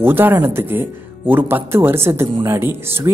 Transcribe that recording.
உதாரணத்துக்கு ஒரு 10 வருஷத்துக்கு முன்னாடி.